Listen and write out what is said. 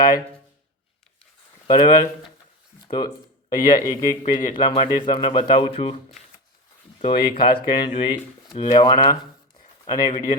બરાબર? તો અહીંયા એક એક પેજ એટલા માટે જ તમને બતાવું છું, તો એ ખાસ કરીને જોઈ લેવાના અને વિડીયો.